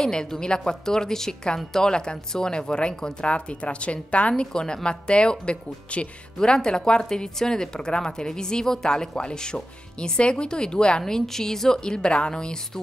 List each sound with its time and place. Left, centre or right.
0.1 s a woman's voice: centre
3.3 s a woman's voice: left
4.5 s a woman's voice: centre